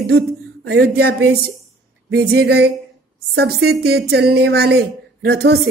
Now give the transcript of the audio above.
दूत अयोध्या भेजे गए। सबसे तेज चलने वाले रथों से।